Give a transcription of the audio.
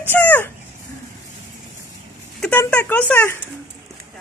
¿Qué tanta cosa?